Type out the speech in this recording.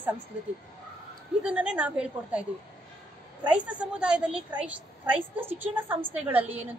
ಸಂಸ್ಕೃತಿ, ಇದನ್ನೇ ನಾವು ಹೇಳ್ಕೊಡ್ತಾ ಇದ್ದೀವಿ. ಕ್ರೈಸ್ತ ಸಮುದಾಯದಲ್ಲಿ ಕ್ರೈಸ್ತ ಶಿಕ್ಷಣ ಸಂಸ್ಥೆಗಳಲ್ಲಿ ಏನಂತ.